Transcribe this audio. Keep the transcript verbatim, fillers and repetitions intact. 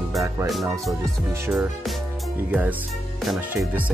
Back right now, so just to be sure, you guys kind of shave this.